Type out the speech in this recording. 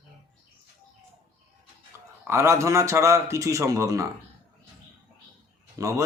আরাধনা ছাড়া কিছুই সম্ভব না। নব।